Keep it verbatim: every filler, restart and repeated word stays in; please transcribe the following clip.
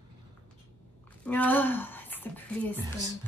Oh, that's the prettiest thing.